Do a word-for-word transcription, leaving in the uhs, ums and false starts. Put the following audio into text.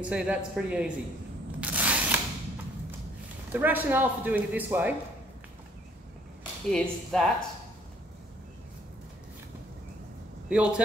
See, that's pretty easy. The rationale for doing it this way is that the alternative